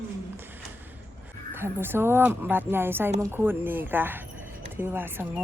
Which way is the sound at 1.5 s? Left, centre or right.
Centre.